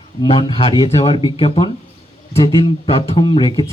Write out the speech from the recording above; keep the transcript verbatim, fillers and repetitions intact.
মন হারিয়ে যাওয়ার বিজ্ঞাপন যেদিন প্রথম রেখেছে।